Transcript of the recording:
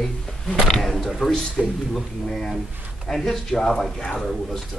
And a very stately-looking man. And his job, I gather, was to